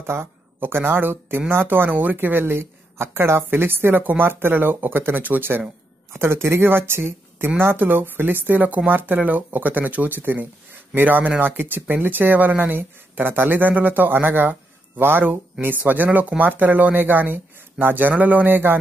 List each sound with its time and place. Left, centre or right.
0.0 s speech: right
6.1 s speech: right